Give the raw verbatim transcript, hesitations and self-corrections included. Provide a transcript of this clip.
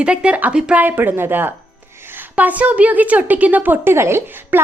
വിദഗ്ധർ അഭിപ്രായപ്പെടുന്നത്. പശ ഉപയോഗിച്ചൊട്ടിക്കുന്ന പൊട്ടുകളിൽ.